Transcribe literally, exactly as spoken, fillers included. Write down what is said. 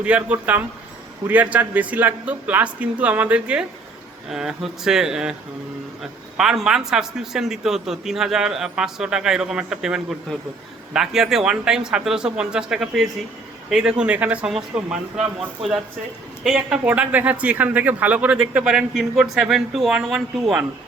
Courier করতাম, courier charge বেশি লাগতো, প্লাস কিন্তু আমাদেরকে আহ, হচ্ছে per month subscription দিতে হতো, তিন হাজার পাঁচশো টাকা এরকম একটা পেমেন্ট করতে হতো। ডাকিয়াতে ওয়ান টাইম সতেরোশো পঞ্চাশ টাকা পেয়েছি। এই দেখুন, এখানে সমস্ত মান্ত্রা মরফো যাচ্ছে। এই একটা প্রোডাক্ট দেখাচ্ছি, এখান থেকে ভালো করে দেখতে পারেন, pin code seven two one one two one.